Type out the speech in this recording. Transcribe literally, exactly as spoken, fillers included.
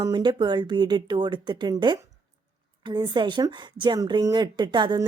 എമ്മിന്റെ pearl Bede ഇട്ട് കൊടുത്തിട്ടുണ്ട്. അതിനുശേഷം ജംപ് റിങ് ഇട്ടിട്ട് അതൊന്ന്.